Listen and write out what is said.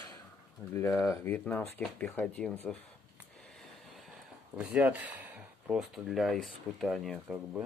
для вьетнамских пехотинцев. Взят просто для испытания, как бы.